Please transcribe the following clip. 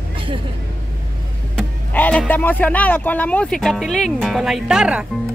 Él está emocionado con la música, Tilín, con la guitarra.